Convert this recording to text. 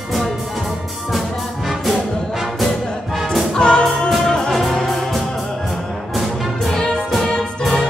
For your life inside and hither, hither to us. Dance, dance, dance.